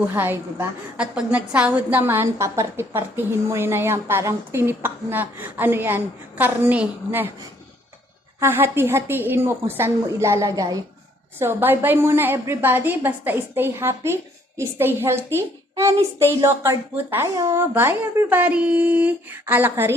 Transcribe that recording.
Buhay, di ba? At pag nagsahod naman, paparti-partihin mo na yan, parang tinipak na, ano yan, karne na hahati-hatiin mo kung saan mo ilalagay. So, bye-bye muna everybody. Basta stay happy, stay healthy, and stay low carb po tayo. Bye everybody! Alakari.